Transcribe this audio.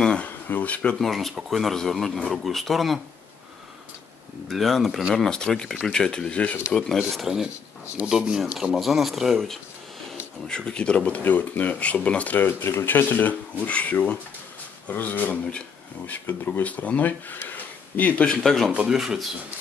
Велосипед можно спокойно развернуть на другую сторону для, например, настройки переключателей. Здесь вот на этой стороне удобнее тормоза настраивать, там еще какие-то работы делать. Но чтобы настраивать переключатели, лучше всего развернуть велосипед другой стороной. И точно так же он подвешивается.